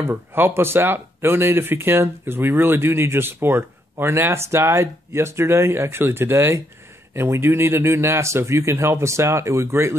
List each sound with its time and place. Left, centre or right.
0.0 s speech: right